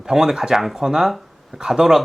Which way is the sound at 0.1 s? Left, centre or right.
Centre.